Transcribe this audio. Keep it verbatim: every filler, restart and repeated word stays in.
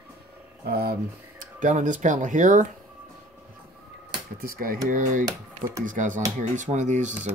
Um, down on this panel here, got this guy here. You can put these guys on here. Each one of these is a